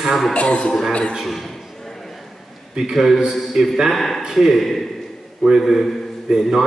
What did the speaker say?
Have a positive attitude. Because if that kid, whether they're 9